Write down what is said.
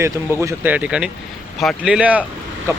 तुम्ही बघू शकता या ठिकाणी फाटलेल्या.